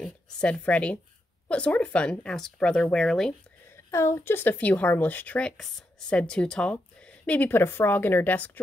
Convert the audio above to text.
Said Freddie. What sort of fun? Asked Brother warily. Oh, just a few harmless tricks, said Too Tall. Maybe put a frog in her desk